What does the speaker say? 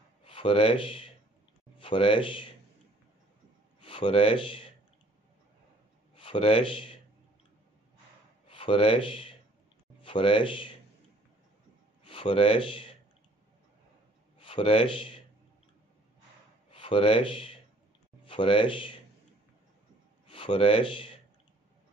Fresh, fresh, fresh, fresh, fresh, fresh, fresh, fresh, fresh, fresh, fresh.